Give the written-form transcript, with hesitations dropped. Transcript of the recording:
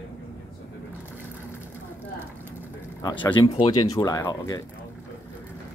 好，小心泼溅出来哈，OK。